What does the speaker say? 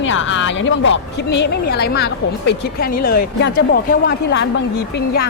เนี่ยอย่างที่บังบอกคลิปนี้ไม่มีอะไรมากครับผมปิดคลิปแค่นี้เลย อยากจะบอกแค่ว่าที่ร้านบังยีปิ้งย่าง